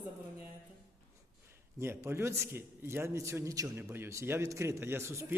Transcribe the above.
Забороняєте? Ні, по-людськи я нічого не боюся. Я відкрита, я суспільна.